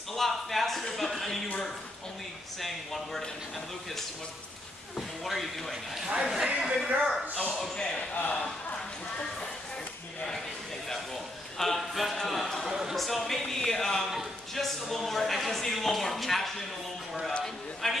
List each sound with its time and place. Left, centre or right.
0.1 s speech: centre
2.6 s speech: centre
5.2 s speech: centre
6.2 s speech: centre
7.7 s speech: centre
8.1 s speech: left
11.5 s a sound: centre
13.0 s speech: centre
13.6 s a sound: centre
17.8 s a sound: centre